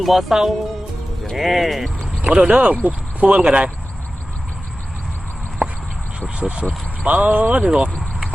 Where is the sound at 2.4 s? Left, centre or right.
Right.